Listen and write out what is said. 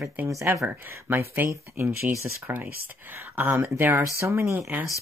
Things ever, my faith in Jesus Christ. There are so many aspects.